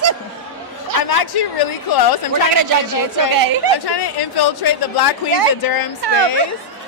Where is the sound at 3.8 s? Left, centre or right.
Left.